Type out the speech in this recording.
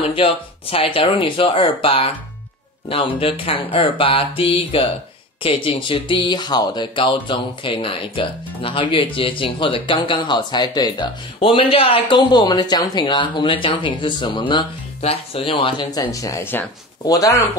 我们就猜，假如你说28，那我们就看28第一个可以进去，第一好的高中可以哪一个？然后越接近或者刚刚好猜对的，我们就要来公布我们的奖品啦。我们的奖品是什么呢？来，首先我要先站起来一下，我当然不。